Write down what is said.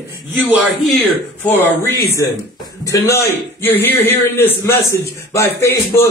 You are here for a reason. Tonight, you're here hearing this message by Facebook.